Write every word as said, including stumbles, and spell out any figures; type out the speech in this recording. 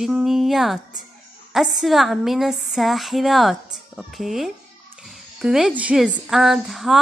الجنيات، أسرع من الساحرات. Okay. Bridges and.